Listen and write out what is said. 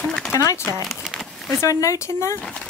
Can I check? Is there a note in there?